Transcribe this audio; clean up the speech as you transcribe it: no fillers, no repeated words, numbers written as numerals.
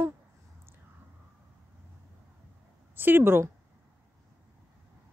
Серебро.